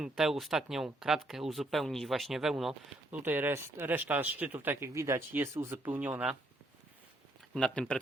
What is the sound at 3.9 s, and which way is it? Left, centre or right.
Speech, right.